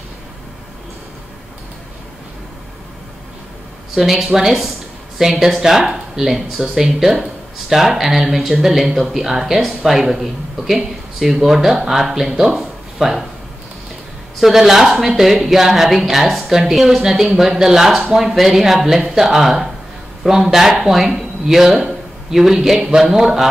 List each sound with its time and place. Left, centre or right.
3.9 s speech: centre
14.4 s a man's voice: centre